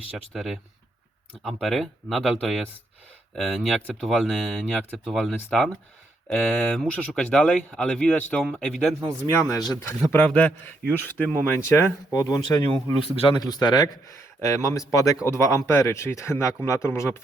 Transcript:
24 ampery. Nadal to jest nieakceptowalny stan. Muszę szukać dalej, ale widać tą ewidentną zmianę, że tak naprawdę już w tym momencie po odłączeniu grzanych lusterek mamy spadek o 2 ampery, czyli ten akumulator, można